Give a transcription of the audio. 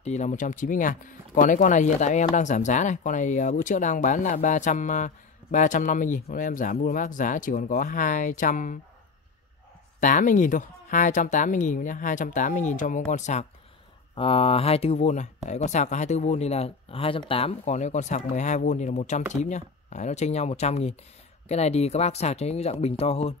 Thì là 190 ngàn. Còn cái con này hiện tại em đang giảm giá này, con này bữa trước đang bán là 350 nghìn, hôm nay em giảm luôn bác, giá chỉ còn có 280 nghìn thôi, 280 nghìn nhá, 280 nghìn cho một con sạc 24V này. Đấy, con sạc 24V thì là 280, còn cái con sạc 12V thì là 190 nhá. Đấy, nó chênh nhau 100 nghìn. Cái này thì các bác sạc cho những dạng bình to hơn.